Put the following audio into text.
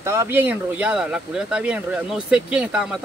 Estaba bien enrollada, la culebra estaba bien enrollada. No sé quién estaba matando.